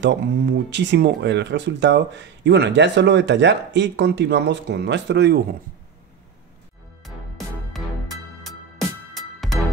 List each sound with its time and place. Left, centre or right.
0.0 s speech: right
7.7 s music: centre